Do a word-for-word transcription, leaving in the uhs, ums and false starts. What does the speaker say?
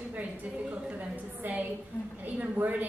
Very difficult for them to say, and even wording.